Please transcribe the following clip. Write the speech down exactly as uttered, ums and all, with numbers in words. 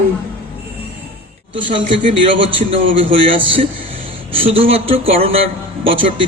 সাল থেকে নিরবচ্ছিন্নভাবে হয়ে আসছে, শুধুমাত্র করোনার বছরটি।